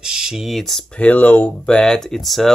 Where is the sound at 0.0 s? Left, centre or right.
Centre.